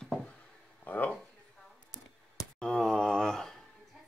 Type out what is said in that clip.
Ja.